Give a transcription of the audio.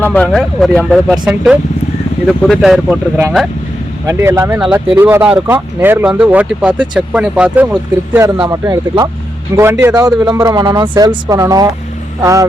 பாருங்கள், ஒரு 80% இது புது டயர் போட்டிருக்கிறாங்க. வண்டி எல்லாமே நல்லா தெளிவாக தான் இருக்கும். நேரில் வந்து ஓட்டி பார்த்து செக் பண்ணி பார்த்து உங்களுக்கு திருப்தியாக இருந்தால் மட்டும் எடுத்துக்கலாம். உங்கள் வண்டி ஏதாவது விளம்பரம் பண்ணணும், சேல்ஸ் பண்ணணும்,